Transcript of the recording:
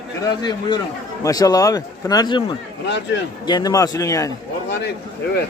Kirazlıyım, buyurun. Maşallah abi. Pınarcığım mı? Pınarcığım. Kendi mahsulün yani. Organik. Evet.